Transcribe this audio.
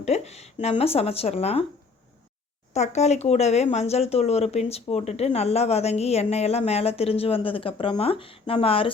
நம்ம சமைச்சிடலாம். தக்காளி கூடவே மஞ்சள் தூள் ஒரு பிஞ்ச் போட்டுட்டு நல்லா வதங்கி எண்ணெயெல்லாம் மேலே திரிஞ்சு வந்ததுக்கப்புறமா நம்ம அரிசி.